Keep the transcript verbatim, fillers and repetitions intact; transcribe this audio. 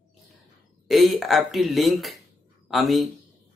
এই অ্যাপটির লিঙ্ক আমি।